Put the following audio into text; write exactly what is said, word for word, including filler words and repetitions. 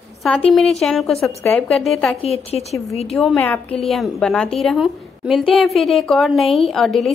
साथ ही मेरे चैनल को सब्सक्राइब कर दे ताकि अच्छी अच्छी वीडियो मैं आपके लिए बनाती रहूं। मिलते हैं फिर एक और नई और डिलीशियस।